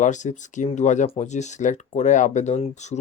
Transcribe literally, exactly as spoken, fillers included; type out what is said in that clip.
Scholarship scheme দু হাজার পঁচিশ সিলেক্ট করে আবেদন শুরু।